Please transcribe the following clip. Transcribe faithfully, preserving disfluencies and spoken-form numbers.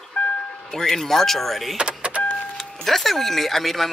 We're in March already. Did I say we made I made my